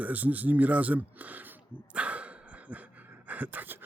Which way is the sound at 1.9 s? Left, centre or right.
Right.